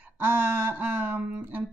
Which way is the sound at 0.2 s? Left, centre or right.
Right.